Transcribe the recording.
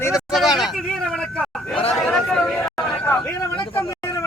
வீர வணக்கம், வீர வணக்கம், வீர.